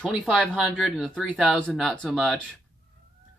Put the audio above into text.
2500 and the 3000, not so much.